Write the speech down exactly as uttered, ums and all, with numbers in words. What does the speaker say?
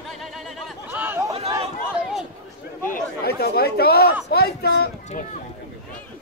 Weiter, weiter, weiter!